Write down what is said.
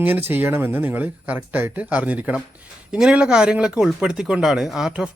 എങ്ങനെ ചെയ്യണമെന്ന് നിങ്ങൾ കറക്റ്റായിട്ട് അറിഞ്ഞിരിക്കണം. ഇങ്ങനെയുള്ള കാര്യങ്ങളൊക്കെ ഉൾപ്പെടുത്തിക്കൊണ്ടാണ് ആർട്ട് ഓഫ്